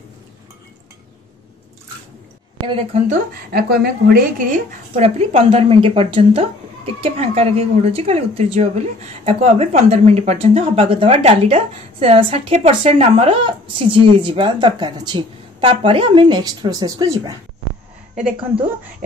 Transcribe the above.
ଏବେ ଦେଖନ୍ତୁ, ୟାକୁ ଆମେ ଘୋଡ଼େଇକିରି ପୁରାପୁରି 15 ମିନିଟ୍ ପର୍ଯ୍ୟନ୍ତ, ଟିକେ ଫାଙ୍କା ରଖି ଘୋଡ଼ୁଛି, କାଳେ ଉତରିଯିବ ବୋଲି। ୟାକୁ ଆମେ 15 ମିନିଟ୍ ପର୍ଯ୍ୟନ୍ତ ହବାକୁ ଦେବା। ଡାଲିଟା 60% ଆମର ସିଝି ଯିବା ଦରକାର ଅଛି। ତାପରେ ଆମେ ନେକ୍ସଟ ପ୍ରୋସେସକୁ ଯିବା। ଏ ଦେଖନ୍ତୁ।